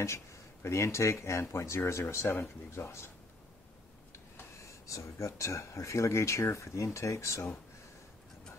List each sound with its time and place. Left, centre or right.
0.0 s speech: left
2.7 s speech: left
4.6 s speech: left
6.5 s speech: left